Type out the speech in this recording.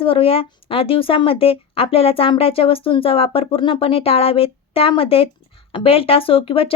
या दिवसामध्ये आपल्याला चामड्याच्या वस्तूंचा वापर पूर्णपणे टाळावे. त्यामध्ये बेल्ट असो किंवा.